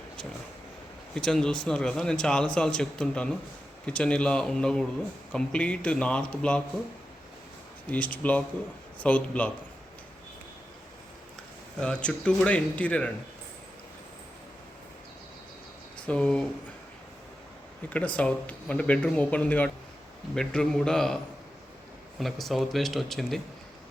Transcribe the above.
Kitchen చూస్తున్నారు కదా, నేను చాలాసార్లు చెప్తుంటాను, కిచెన్ ఇలా ఉండకూడదు. Complete north block, east block, south block, చుట్టూ కూడా ఇంటీరియర్ అండి. సో ఇక్కడ సౌత్ అంటే బెడ్రూమ్ ఓపెన్ ఉంది కాబట్టి బెడ్రూమ్ కూడా మనకు సౌత్ వెస్ట్ వచ్చింది.